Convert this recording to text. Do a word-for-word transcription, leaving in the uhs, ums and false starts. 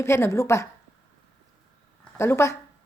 เพชรหน่อยไปลูกไป ไปลูกไป